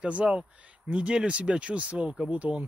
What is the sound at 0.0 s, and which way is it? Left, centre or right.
Speech, right.